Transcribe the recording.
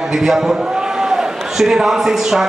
Dibiyapur, Shri Ram Singh Shah.